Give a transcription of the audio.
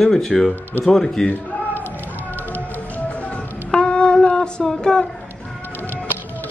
Nummertje, joh. Wat hoor ik hier? I love soccer.